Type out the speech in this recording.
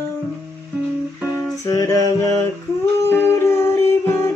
Sedang aku dari.